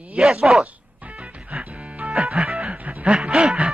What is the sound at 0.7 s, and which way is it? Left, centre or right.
Music, right.